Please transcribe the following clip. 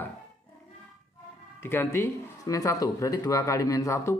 Diganti min 1, berarti 2 kali min 1.